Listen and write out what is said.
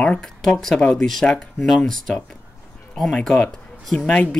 Mark talks about this shack non-stop. Oh my god, he might be.